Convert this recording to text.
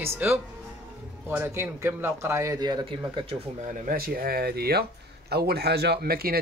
SE، ولكن مكملة القراية ديالها كما كتشوفوا معنا، ماشي عادية. أول حاجة ماكينة.